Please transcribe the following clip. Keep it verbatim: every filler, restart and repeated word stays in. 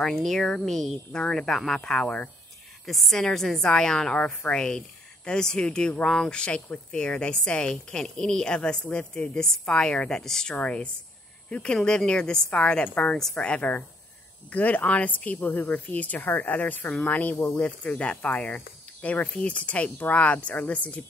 Are near me learn about my power. The sinners in Zion are afraid. Those who do wrong shake with fear. They say, can any of us live through this fire that destroys? Who can live near this fire that burns forever? Good, honest people who refuse to hurt others for money will live through that fire. They refuse to take bribes or listen to